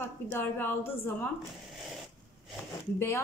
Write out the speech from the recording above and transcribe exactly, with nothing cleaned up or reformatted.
Ufak bir darbe aldığı zaman beyaz.